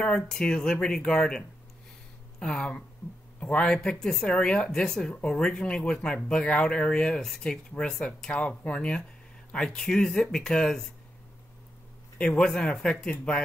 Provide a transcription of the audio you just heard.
Are to Liberty Garden. Why I picked this area? This is originally was my Bugout area, escape the rest of California. I choose it because it wasn't affected by